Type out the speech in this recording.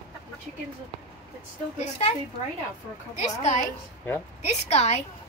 The chickens, it's still gonna stay bright out for a couple hours. Yeah. This guy.